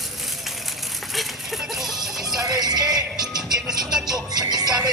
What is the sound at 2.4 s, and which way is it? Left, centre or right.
Music, right.